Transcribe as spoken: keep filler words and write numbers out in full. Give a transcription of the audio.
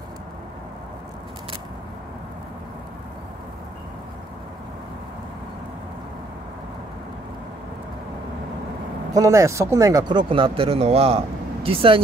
このね、側面が黒くなってるのは、実際に。